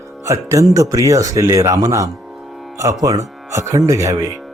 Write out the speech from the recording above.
अत्यंत प्रिय असलेले रामनाम आपण अखंड घ्यावे.